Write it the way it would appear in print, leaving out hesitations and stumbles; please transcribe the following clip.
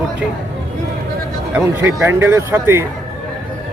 করছি এবং সেই প্যান্ডেলের সাথে।